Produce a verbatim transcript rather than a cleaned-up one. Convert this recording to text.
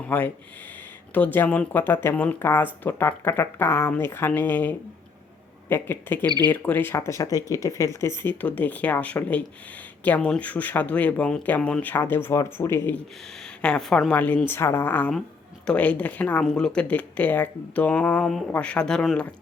হয়। তো যেমন কথা তেমন কাজ। তো টাটকা টাটকা আম এখানে প্যাকেট থেকে বের করে সাথে সাথে কেটে ফেলতেছি। তো দেখে আসলেই কেমন সুস্বাদু এবং কেমন স্বাদে ভরপুর এই ফরমালিন ছাড়া আম। তো এই দেখেন, আমগুলোকে দেখতে একদম অসাধারণ লাগছে।